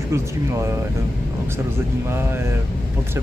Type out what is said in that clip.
Trošku zdřímlo, a už se rozednívá, je potřeba.